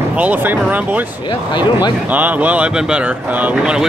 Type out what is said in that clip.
Hall of Famer Ron Boyce. Yeah, how you doing, Mike? Well, I've been better. We want to wish